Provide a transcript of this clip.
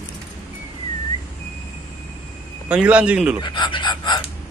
Panggil anjing dulu.